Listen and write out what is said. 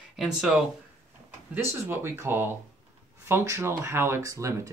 And so this is what we call functional hallux limitus.